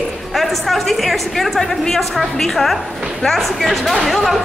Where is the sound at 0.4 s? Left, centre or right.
Centre.